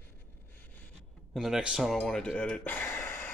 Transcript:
And the next time I wanted to edit,